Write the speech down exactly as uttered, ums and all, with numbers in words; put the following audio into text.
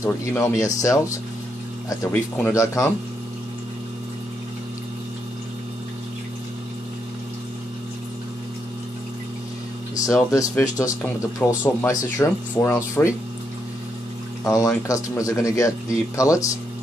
Or email me at sales at the reef corner dot com. The sale of this fish does come with the Pro Salt Mysis Shrimp, four ounce free. Online customers are gonna get the pellets.